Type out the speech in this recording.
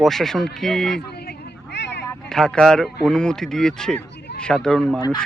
প্রশাসন কি থাকার অনুমতি দিয়েছে সাধারণ মানুষ?